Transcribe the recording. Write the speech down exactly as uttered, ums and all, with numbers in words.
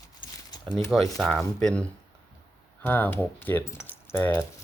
อันนี้ก็อีก สาม เป็น ห้า หก เจ็ด แปด